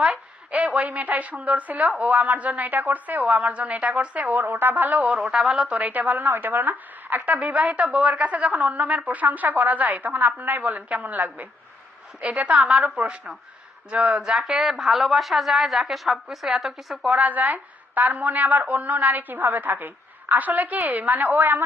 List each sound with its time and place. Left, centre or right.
0.5 s a sound: right
0.9 s a woman's voice: right
4.4 s a woman's voice: right
5.1 s a woman's voice: centre
14.2 s a woman's voice: centre
17.1 s a woman's voice: right